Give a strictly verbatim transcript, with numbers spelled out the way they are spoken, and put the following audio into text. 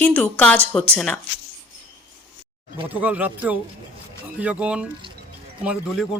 কিন্তু কাজ হচ্ছে না। গতকাল রাত্রেও আমি যখন আমাদের দলীয়।